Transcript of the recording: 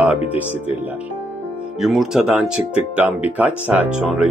Abidesidirler. Yumurtadan çıktıktan birkaç saat sonra.